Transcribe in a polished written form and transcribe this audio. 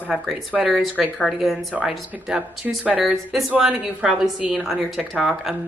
Have great sweaters, great cardigans. So I just picked up two sweaters. This one you've probably seen on your TikTok a